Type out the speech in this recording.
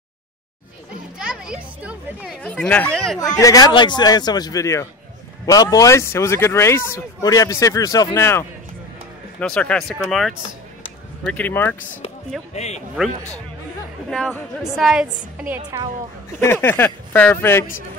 Dad, are you still videoing? Nah. Yeah, I got so much video. Well, boys, it was a good race. What do you have to say for yourself now? No sarcastic remarks? Rickety marks? Nope. Root? No. Besides, I need a towel. Perfect.